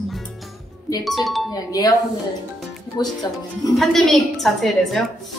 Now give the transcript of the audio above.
예측, 그냥 예언을 해보시자면. 팬데믹 자체에 대해서요?